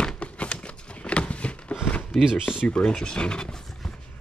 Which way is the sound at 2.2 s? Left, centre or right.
Centre.